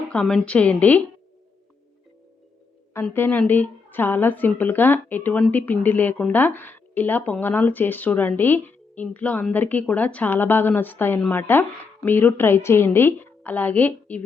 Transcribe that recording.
Comment చేయండి. అంతేనండి, చాలా సింపుల్గా ఎటువంటి పిండి లేకుండా ఇలా పొంగనాలు చేసి చూడండి. ఇంట్లో అందరికీ కూడా చాలా బాగా నచ్చుతాయి అన్నమాట. మీరు ట్రై చేయండి. అలాగే ఈ